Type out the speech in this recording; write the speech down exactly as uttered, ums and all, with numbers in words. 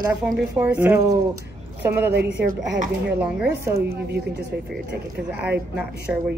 That form before, so some of the ladies here have been here longer, so you, you can just wait for your ticket because I'm not sure where you.